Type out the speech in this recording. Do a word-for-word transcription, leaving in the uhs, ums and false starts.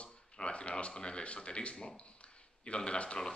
relacionados con el esoterismo y donde la astrología.